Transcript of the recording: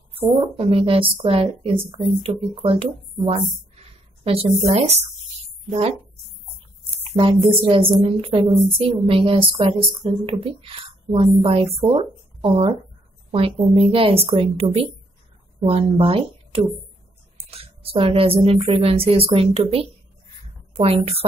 4 omega square is going to be equal to 1, which implies that this resonant frequency omega square is going to be 1 by 4, or my omega is going to be 1 by 2. So our resonant frequency is going to be 0.5.